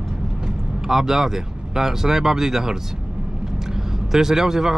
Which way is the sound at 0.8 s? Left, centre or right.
Centre.